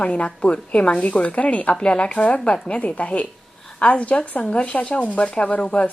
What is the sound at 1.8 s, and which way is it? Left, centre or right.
Speech, left.